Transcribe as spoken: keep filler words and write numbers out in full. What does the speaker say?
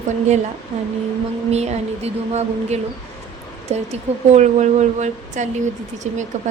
पण गेला आणि मग मी आणि दिदू मागून गेलो. तर ती खूप वळवळ वळवळ चालली होती तिचे मेकअप.